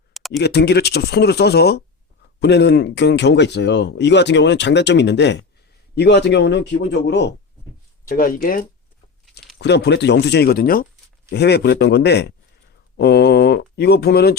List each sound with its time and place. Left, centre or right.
0.1 s a sound: centre
0.3 s speech: left
8.0 s speech: left